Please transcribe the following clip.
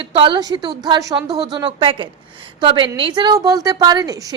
তল্লাশিতে উদ্ধার সন্দেহজনক প্যাকেট। তবে নিজেরাও বলতে পারেনি।